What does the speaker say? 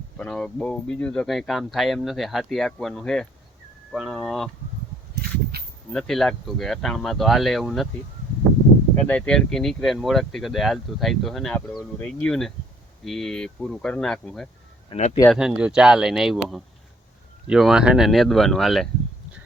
પણ હવે બહુ બીજું તો કંઈ કામ થાય એમ નથી. હાથી આંકવાનું છે, પણ નથી લાગતું કે અટાણમાં તો હાલે એવું નથી. કદાચ તેડકી નીકળે ને મોડકથી કદાચ હાલતું થાય તો હે ને આપણે ઓલું રહી ગયું ને એ પૂરું કરી નાખવું હે. અને અત્યારે છે ને જો ચા લઈને આવ્યો હું, જો વાં હે ને નેદવાનું હાલે.